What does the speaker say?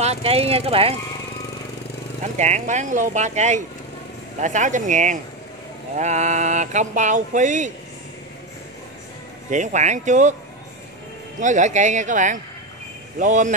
3 cây nha các bạn. Anh Trạng bán lô 3 cây là 600.000, không bao phí, chuyển khoản trước mới gửi cây nha các bạn. Lô hôm